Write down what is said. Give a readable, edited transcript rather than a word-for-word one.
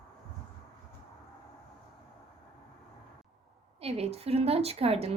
Evet, fırından çıkardım.